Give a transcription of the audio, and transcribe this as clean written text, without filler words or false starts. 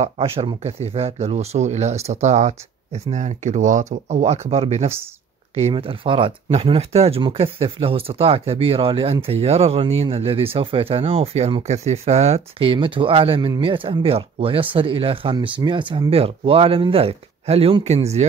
10 مكثفات للوصول إلى استطاعة 2 كيلووات أو أكبر بنفس قيمة الفاراد. نحن نحتاج مكثف له استطاعة كبيرة لأن تيار الرنين الذي سوف يتناوب في المكثفات قيمته أعلى من 100 أمبير ويصل إلى 500 أمبير وأعلى من ذلك. هل يمكن زيادة